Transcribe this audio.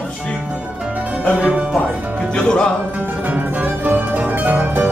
A meu pai que te adorava.